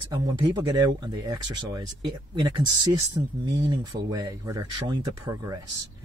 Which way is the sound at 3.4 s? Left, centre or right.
Right.